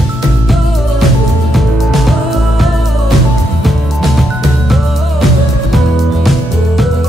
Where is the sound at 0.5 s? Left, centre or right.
Centre.